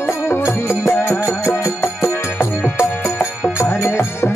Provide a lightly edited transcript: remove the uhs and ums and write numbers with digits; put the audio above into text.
दिया। अरे।